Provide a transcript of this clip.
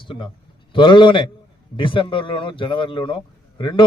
త్వరలోనే డిసెంబర్లోనో జనవరిలోనో రెండో.